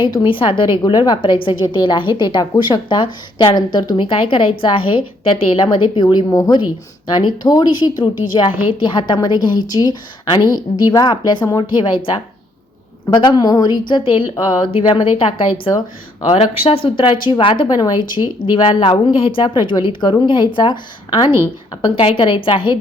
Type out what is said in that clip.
तुम्ही साधं रेग्युलर वापरायचं जे तेल आहे ते टाकू शकता. त्यानंतर तुम्ही काय करायचं आहे, त्या तेलामध्ये पिवळी मोहरी आणि थोडीशी त्रुटी जी आहे ती हातामध्ये घ्यायची आणि दिवा आपल्यासमोर ठेवायचा. बघा, मोहरीचं तेल दिव्यामध्ये टाकायचं, रक्षासूत्राची वात बनवायची, दिवा लावून घ्यायचा, प्रज्वलित करून घ्यायचा आणि आपण काय करायचं आहे.